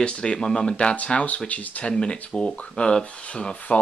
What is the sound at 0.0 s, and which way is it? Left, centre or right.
Speech, centre.